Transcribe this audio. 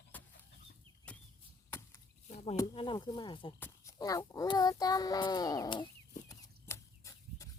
มาบ่เห็นมานำคือมาซะ หนักมือจ้าแม่